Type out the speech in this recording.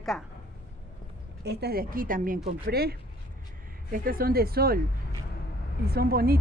Acá. Estas de aquí también compré. Estas son de sol y son bonitas.